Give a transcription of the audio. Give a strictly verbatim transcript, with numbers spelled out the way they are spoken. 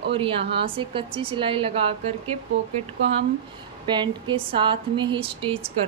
और यहाँ से कच्ची सिलाई लगा करके पॉकेट को हम पैंट के साथ में ही स्टिच कर।